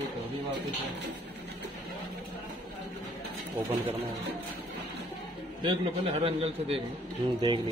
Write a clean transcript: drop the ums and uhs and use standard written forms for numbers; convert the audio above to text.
तो अभी वापस है। ओपन करना है। देख लो पहले हर एंगल से देख लो। देख।